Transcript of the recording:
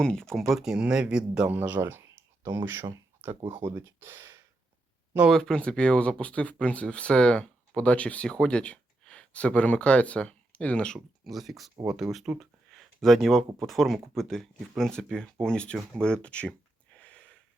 В комплекті не віддам, на жаль, тому що так виходить. Ну, але, в принципі, я його запустив, в принципі, все, подачі всі ходять, все перемикається. Єдине, що зафіксувати ось тут. Задню валку платформу купити і, в принципі, повністю бере точі.